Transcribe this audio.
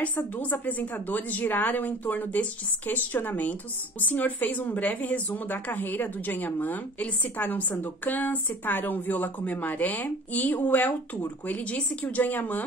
Dos apresentadores giraram em torno destes questionamentos. O senhor fez um breve resumo da carreira do Can Yaman. Eles citaram Sandokan, citaram Viola Come Maré e o El Turco. Ele disse que o Can Yaman